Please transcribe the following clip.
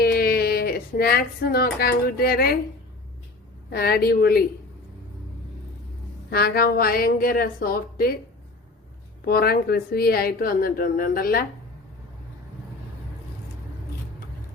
Snacks നോക്കാം കൂട്ടുകാരെ. അടിപൊളി ആകാൻ ഭയങ്കര സോഫ്റ്റ്, പുറം ക്രിസ്പി ആയിട്ട് വന്നിട്ടുണ്ട് ഉണ്ടല്ലേ.